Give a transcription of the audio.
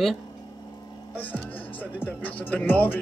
Stadig der bygger den.